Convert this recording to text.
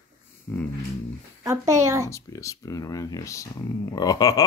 A bear. Must be a spoon around here somewhere.